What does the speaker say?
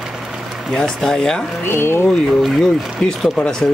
Ya está, ya. Uy, uy, uy. Listo para servir.